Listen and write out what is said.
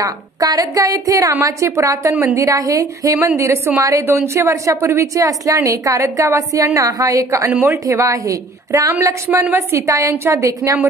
कारदगा येथे रामाचे पुरातन मंदिर आहे. हे मंदिर सुमारे 200 वर्षापूर्वीचे असल्याने कारदगावासियांना हा एक अनमोल ठेवा आहे. राम, लक्ष्मण व सीता यांच्या देखण्या.